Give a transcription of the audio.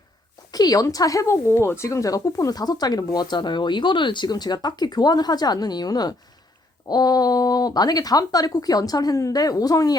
쿠키 연차 해보고 지금 제가 쿠폰을 5장이나 모았잖아요. 이거를 지금 제가 딱히 교환을 하지 않는 이유는 만약에 다음 달에 쿠키 연차를 했는데 5성이